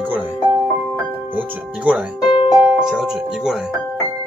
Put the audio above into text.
过来，拇指移过来，小指移过来。